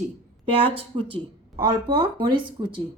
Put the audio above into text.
পেঁয়াজ কুচি, অল্প মরিচ কুচি।